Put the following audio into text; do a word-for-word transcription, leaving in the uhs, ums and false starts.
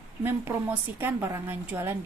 Mempromosikan barangan jualan.